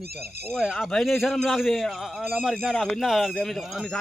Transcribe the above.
ઓય, આ ભાઈને શરમ રાખજે અને અમારી ના રાખવી ના રાખજે. અમે તો અમે.